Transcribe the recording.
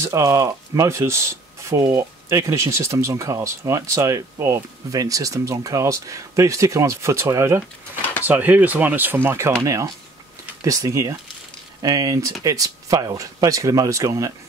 These are motors for air conditioning systems on cars, right? So, or vent systems on cars. These particular ones are for Toyota. So here is the one that's for my car now, this thing here, and it's failed. Basically the motor's gone on it.